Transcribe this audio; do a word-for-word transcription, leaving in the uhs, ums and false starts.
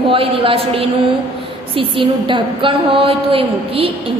હોય, દિવાસળીનું, શીશીનું ઢક્કણ હોય તો એ મૂકી.